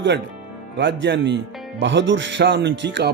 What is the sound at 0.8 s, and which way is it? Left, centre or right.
Music, right.